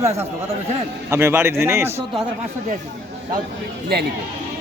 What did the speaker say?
কথা বলছেন? আপনার বাড়ির জিনিস? 14,500 দিয়েছি, তাও লিয়ে নিবে।